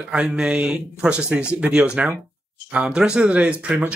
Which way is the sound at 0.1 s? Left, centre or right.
Centre.